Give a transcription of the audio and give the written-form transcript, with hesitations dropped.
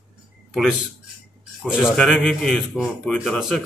Police कोशिश करेगी कि इसको पूरी तरह से।